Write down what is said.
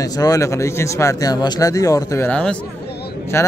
Chiroyli qilib ikkinchi partiyani boshladik, yoritib beramiz.